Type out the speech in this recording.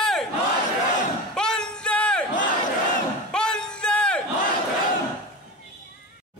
Vande Vande.